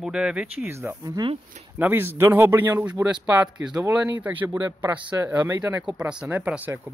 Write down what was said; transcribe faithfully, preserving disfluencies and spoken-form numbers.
Bude větší jízda. Mhm. Navíc Don Hobliňon už bude zpátky z dovolený, takže bude prase, eh, mejdan jako prase, ne prase jako.